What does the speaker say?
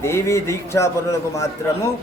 దేవీ దీక్షాపరులకు మాత్రము.